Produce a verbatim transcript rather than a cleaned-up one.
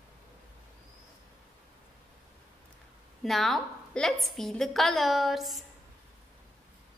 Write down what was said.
Now let's feel the colors.